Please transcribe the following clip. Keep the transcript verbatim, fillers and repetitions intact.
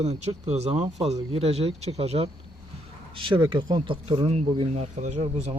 Çıktığı zaman fazla girecek, çıkacak. Şebeke kontaktörünün bobinini arkadaşlar bu zaman.